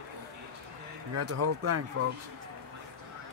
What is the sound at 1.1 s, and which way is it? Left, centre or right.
Speech, right.